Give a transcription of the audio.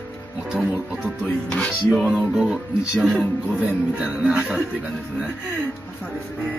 おととい日曜の午後、日曜の午前みたいなね、朝っていう感じですね。朝ですね。